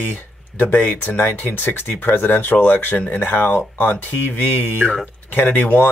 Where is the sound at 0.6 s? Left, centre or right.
Left.